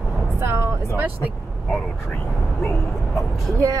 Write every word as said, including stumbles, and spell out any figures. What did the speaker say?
So especially no. Auto tree roll out. Yeah.